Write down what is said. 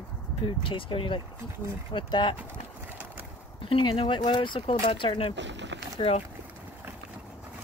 Food tastes good. You're like, with that. And you're what was so cool about starting a grill?